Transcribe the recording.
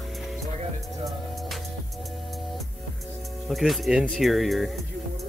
Look at this interior.